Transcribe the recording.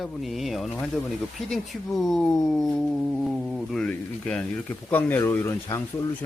어느 환자분이 그 feeding tube를 이렇게 복강내로 이런 장 솔루션.